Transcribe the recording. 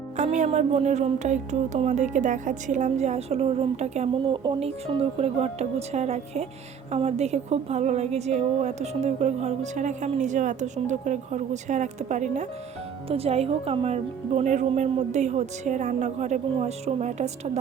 আমি আমার বোনের রুমটা একটু তোমাদেরকে দেখাচ্ছিলাম যে আসলে ওর রুমটা কেমন। ও অনেক সুন্দর করে ঘরটা গুছায় রাখে। আমার দেখে খুব ভালো লাগে যে ও এত সুন্দর করে ঘর গুছায় রাখে, আমি নিজেও এত সুন্দর করে ঘর গুছায় রাখতে পারি না। তো যাই হোক, আমার বোনের রুমের মধ্যেই হচ্ছে রান্নাঘর এবং ওয়াশরুম অ্যাটাচটা।